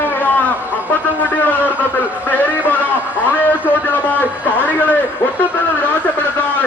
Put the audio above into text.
അപ്പച്ചൻകുട്ടിയുടെ നേതൃത്വത്തിൽ മേരിമല ആവേശോജ്വലമായി കാണികളെ ഒട്ടും തന്നെ നിരാശപ്പെടുത്താതെ.